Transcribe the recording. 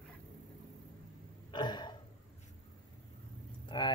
All right.